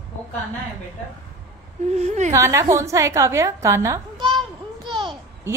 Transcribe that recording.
वो काना है बेटा। काना कौन सा है काव्या? काना।